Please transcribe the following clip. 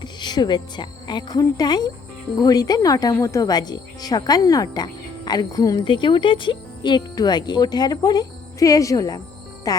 শুভেচ্ছা। এখন টাইম ঘড়িতে 9টা মতো বাজে, সকাল 9টা। আর ঘুম থেকে উঠেছি একটু আগে। ওঠার পরে ফ্রেশ হলাম।